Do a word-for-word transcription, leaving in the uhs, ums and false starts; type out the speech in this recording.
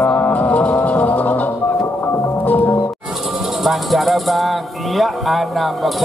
Bancara bang. Iya. Anak.